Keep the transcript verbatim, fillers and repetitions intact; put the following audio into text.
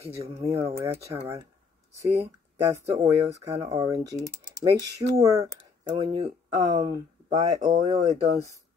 Ay, Dios mío, lo voy a chavar. See, that's the oil. It's kind of orangey. Make sure that when you um buy oil, it don't.